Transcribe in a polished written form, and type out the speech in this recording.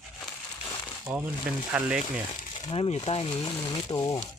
อ๋อ มันเป็นพันธุ์เล็กเนี่ย ไม่มันอยู่ใต้นี้มันยังไม่โต